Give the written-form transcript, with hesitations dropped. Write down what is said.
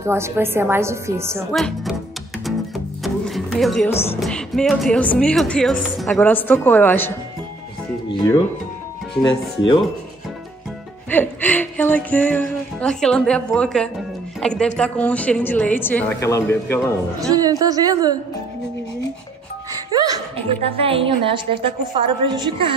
Eu acho que vai ser a mais difícil. Ué? Meu Deus, meu Deus, meu Deus. Agora ela se tocou, eu acho. Você viu que nasceu? Ela quer lamber a boca. É que deve estar com um cheirinho de leite. Ela quer lamber porque ela ama. Juliana, tá vendo? É que ele tá velhinho, né? Acho que deve estar com o faro prejudicado.